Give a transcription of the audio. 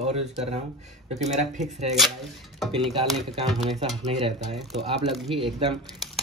और यूज़ कर रहा हूँ क्योंकि मेरा फिक्स रहेगा भाई, क्योंकि निकालने का काम हमेशा नहीं रहता है। तो आप लोग भी एकदम।